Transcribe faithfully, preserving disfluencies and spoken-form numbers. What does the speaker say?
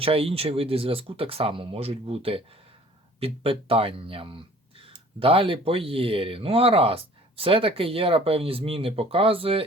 Інші види зв'язку так само можуть бути під питанням. Далі по Єрі. Ну, гаразд. Все-таки Єра певні зміни показує.